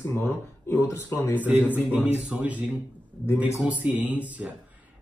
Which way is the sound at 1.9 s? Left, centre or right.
Right.